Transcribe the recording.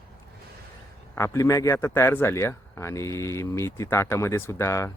आपली मॅगी आता तयार झाली आहे आणि मी ती ताटामध्ये सुद्धा.